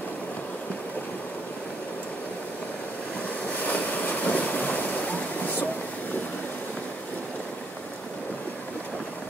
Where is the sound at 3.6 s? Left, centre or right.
Left.